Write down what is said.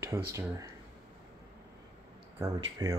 Toaster, garbage pail.